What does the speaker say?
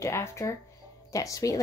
After that sweet.